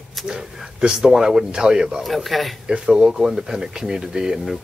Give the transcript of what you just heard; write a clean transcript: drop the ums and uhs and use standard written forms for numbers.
This is the one I wouldn't tell you about. Okay. If the local independent community and new